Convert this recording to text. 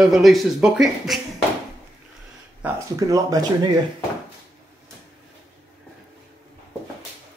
Over Lisa's bucket. That's looking a lot better in here.